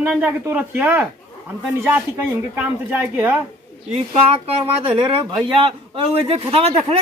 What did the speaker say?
ना जाके तोरा थिया, हम तनी जाती कहीं हमके काम से जाए के है। ई का करवा दले रे भैया? और वो जे खेतवा देखले।